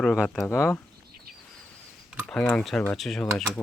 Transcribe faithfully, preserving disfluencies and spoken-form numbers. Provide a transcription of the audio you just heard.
를 갖다가 방향 잘 맞추셔가지고.